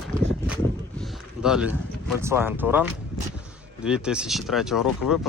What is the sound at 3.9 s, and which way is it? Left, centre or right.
Speech, centre.